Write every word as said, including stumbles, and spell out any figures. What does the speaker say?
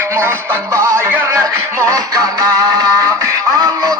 মোস্তাক ভাইয়ের মুখখানা আলো।